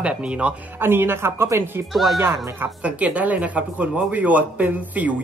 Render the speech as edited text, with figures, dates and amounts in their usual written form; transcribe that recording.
แบบนี้เนาะอันนี้นะครับก็เป็นคลิปตัวอย่างนะครับ สังเกตได้เลยนะครับทุกคนว่าวิวเป็นสิว